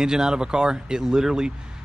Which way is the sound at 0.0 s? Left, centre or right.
Centre.